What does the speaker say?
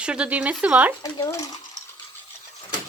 Şurada düğmesi var.